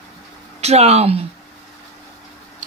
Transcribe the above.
Tram.